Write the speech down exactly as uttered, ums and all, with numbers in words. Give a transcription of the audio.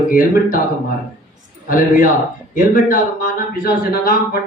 ஹெல்மெட்டாக மாறுங்க. அல்லேலூயா. ஹெல்மெட்டாக மாறினா பிசாசு என்னதான்.